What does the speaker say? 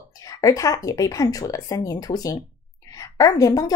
而他也被判处了3年徒刑。而联邦调。